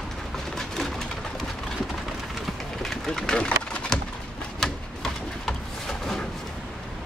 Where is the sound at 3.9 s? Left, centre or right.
Centre.